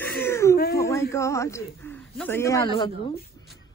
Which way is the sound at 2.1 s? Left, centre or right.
Centre.